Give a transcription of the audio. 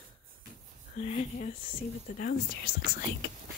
Alright, let's see what the downstairs looks like.